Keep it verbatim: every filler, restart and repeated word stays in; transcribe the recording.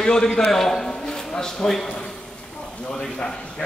ようできたよ。賢い。ようできた。